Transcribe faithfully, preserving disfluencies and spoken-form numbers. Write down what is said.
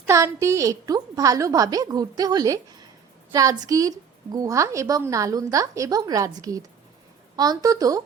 স্থানটি একটু ভালোভাবে ঘুরতে হলে রাজগীর গুহা এবং নালন্দা এবং রাজগীর অন্তত।